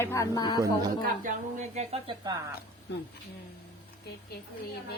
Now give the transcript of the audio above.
ผ่านมา คนครับ กลับจากโรงเรียนแกก็จะกราบ แกคุย